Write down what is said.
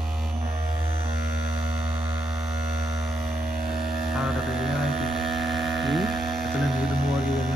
ඔයාලට පේනවා ඇති. මේ ඇතුලේ මීදුම වගේ.